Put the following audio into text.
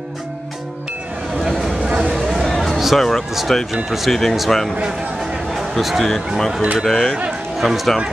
So we're at the stage in proceedings when Gusti Mangku Gede comes down.